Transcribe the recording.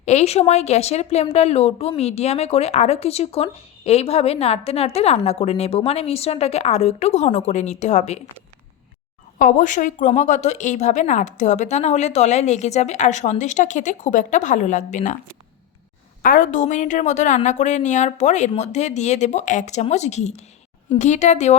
এই সময় গ্যাসের ফ্লেমটা লো টু মিডিয়ামে করে আরও কিছুক্ষণ এইভাবে নাড়তে নাড়তে রান্না করে নেব, মানে মিশ্রণটাকে আরও একটু ঘন করে নিতে হবে। অবশ্যই ক্রমাগত এইভাবে নাড়তে হবে, তা না হলে তলায় লেগে যাবে আর সন্দেশটা খেতে খুব একটা ভালো লাগবে না। আরও 2 মিনিটের মতো রান্না করে নেওয়ার পর এর মধ্যে দিয়ে দেব 1 চামচ ঘি। ঘিটা দেওয়ার